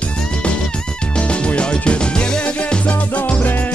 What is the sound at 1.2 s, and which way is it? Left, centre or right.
Music, left.